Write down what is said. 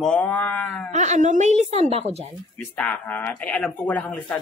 Mo. Ah, ano, may listahan ba ako dyan? Listahan? Ay, alam ko wala kang listahan.